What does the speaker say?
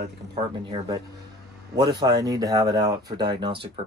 The compartment here, but what if I need to have it out for diagnostic purposes?